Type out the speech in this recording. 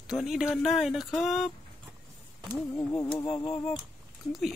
ตัวนี้เดินได้นะครับ